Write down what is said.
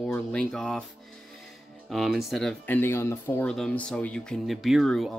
Link off instead of ending on the four of them, so you can Nibiru a